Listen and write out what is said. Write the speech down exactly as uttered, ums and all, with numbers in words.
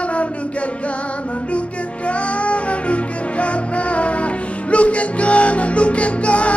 Look at Ghana, look at Ghana, look at Ghana, look at Ghana, look at Ghana.